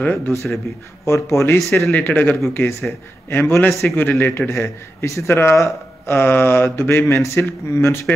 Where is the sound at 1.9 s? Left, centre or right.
Left.